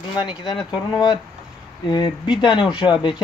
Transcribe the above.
Bundan iki tane torunu var. Bir tane uşağı bekar.